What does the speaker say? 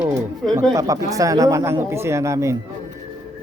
Magpapapizza na naman ang opisina namin.